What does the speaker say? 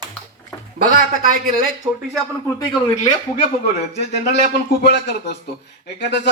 बघा आता काय केलेलं आहे, एक छोटीशी आपण कृती करून घेतली आहे, फुगे फुगवले, जे जनरली आपण खूप वेळा करत असतो. एखाद्याचा.